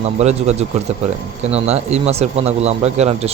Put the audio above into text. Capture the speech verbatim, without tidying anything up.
নাম্বারে যোগাযোগ করতে পারেন, কেননা এই মাছের পোনাগুলো আমরা গ্যারান্টি।